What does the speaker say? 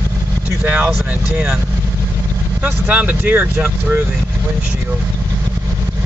2010. That's the time the deer jumped through the windshield.